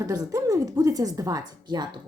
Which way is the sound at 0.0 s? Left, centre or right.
Right.